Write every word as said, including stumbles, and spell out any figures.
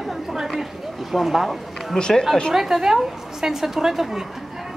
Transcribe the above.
I quant val? No sé, això. Amb Torreta deu, sense torreta vuit.